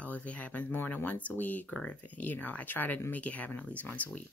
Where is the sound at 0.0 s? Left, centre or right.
Left.